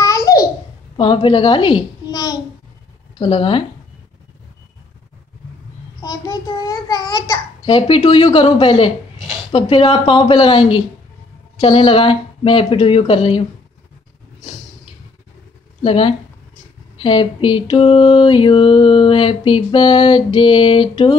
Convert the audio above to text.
पाँव पे लगा ली? नहीं। तो लगाएं। Happy to you करूँ पहले, तो फिर आप पाँव पे लगाएंगी। चलें लगाएं, मैं happy to you कर रही हूँ, लगाएं। Happy to you, happy birthday to.